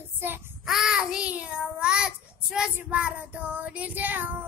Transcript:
से आधी आवाज स्वच्छ भारत।